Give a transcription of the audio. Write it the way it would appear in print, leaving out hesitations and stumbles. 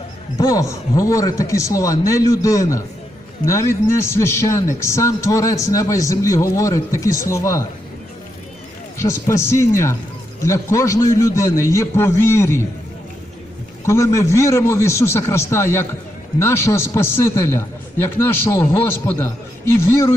Бог говорить такі слова, не людина, навіть не священник, сам Творець неба і землі говорить такі слова, що спасіння для кожної людини є по вірі. Коли ми віримо в Ісуса Христа як нашого Спасителя, як нашого Господа, і віруємо.